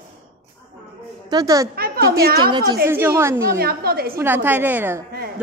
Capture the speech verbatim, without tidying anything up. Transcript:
豆豆，弟弟剪个几次就换你，不然太累了。